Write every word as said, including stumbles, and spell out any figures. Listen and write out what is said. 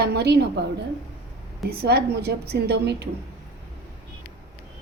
મરીનો powder અને સ્વાદ મુજબ સિંધવ મીઠું.